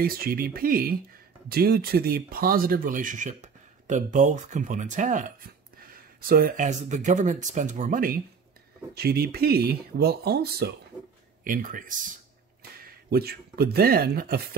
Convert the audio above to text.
GDP due to the positive relationship that both components have. So as the government spends more money, GDP will also increase, which would then